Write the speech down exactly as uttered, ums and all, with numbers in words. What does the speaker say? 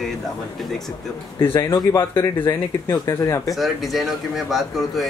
ये दामन पे देख सकते हो। डिजाइनों की बात करें, डिजाइनें कितने होते हैं सर यहाँ पे? सर डिजाइनों की मैं बात करूँ तो।